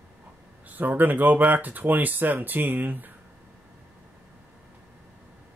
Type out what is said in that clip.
So we're going to go back to 2017.